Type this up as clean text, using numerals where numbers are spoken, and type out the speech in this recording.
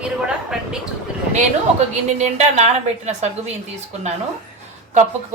మీరు కూడా రండి చూద్దరు. నేను ఒక గిన్నె నిండా నానబెట్టిన సగ్గుబియ్యం తీసుకున్నాను. కప్పుకు.